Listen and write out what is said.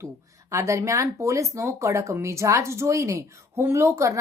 આ દરમિયાન પોલીસનો કડક મિજાજ જોઈને હુમલો કરનાર.